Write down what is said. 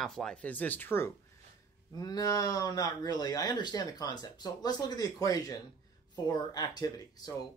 Half-life. Is this true? No, not really. I understand the concept. So let's look at the equation for activity. So